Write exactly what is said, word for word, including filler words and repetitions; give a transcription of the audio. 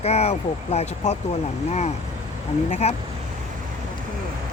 เก้าหก ลายเฉพาะตัวหลังหน้า อันนี้นะครับ โอเค